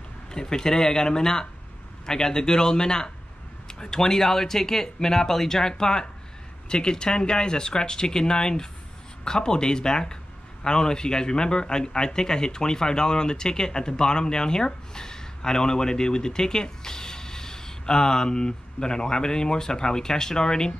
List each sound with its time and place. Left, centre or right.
0.3 s speech: centre